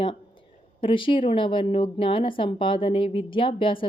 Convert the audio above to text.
ಋಷಿ ಋಣವನ್ನು ಜ್ಞಾನ ಸಂಪಾದನೆ, ವಿದ್ಯಾಭ್ಯಾಸ.